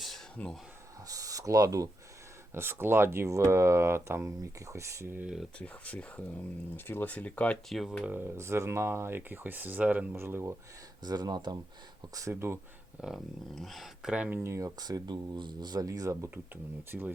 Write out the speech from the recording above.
Ну, складів там якихось цих всіх філосилікатів, зерна, якихось зерен, можливо, зерна там оксиду кремнію, оксиду заліза, бо тут, ну, цілий.